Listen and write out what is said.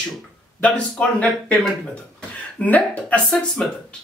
That is called net payment method. Net assets method.